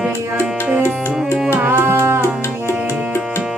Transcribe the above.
بے انت سوامی۔